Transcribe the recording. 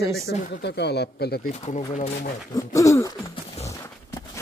Tuolta takalappelta tippunut vielä lumesta.